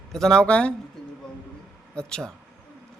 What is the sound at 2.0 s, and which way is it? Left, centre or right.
Speech, centre.